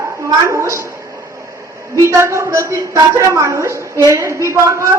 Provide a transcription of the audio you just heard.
মানুষ বিতর্ক তাছাড়া মানুষ এর বিকল্প।